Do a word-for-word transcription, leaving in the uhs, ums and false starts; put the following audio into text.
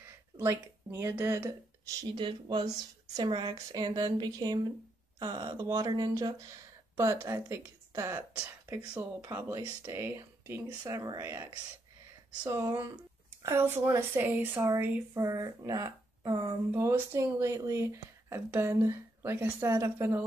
Like Nia did, she did was Samurai X and then became uh, the Water Ninja, but I think that Pixel will probably stay being Samurai X. So I also want to say sorry for not um, posting lately. I've been, like I said, I've been a